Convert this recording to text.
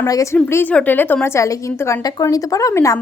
আমরা গেছিলাম ব্রিজ হোটেলে, তোমরা চাইলে কিন্তু কন্ট্যাক্ট করে নিতে পারো, আমি নাম্বার।